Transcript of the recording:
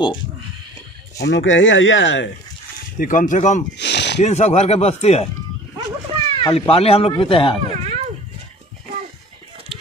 हम लोग के यही है कि कम से कम 300 घर के बस्ती है, खाली पानी हम लोग पीते हैं यहाँ से।